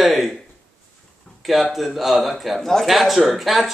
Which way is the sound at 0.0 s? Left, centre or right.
Centre.